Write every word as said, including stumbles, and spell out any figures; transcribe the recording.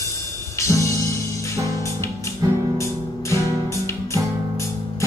(no speech)